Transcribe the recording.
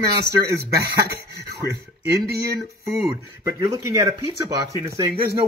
Master is back with Indian food, but you're looking at a pizza box and you're saying there's no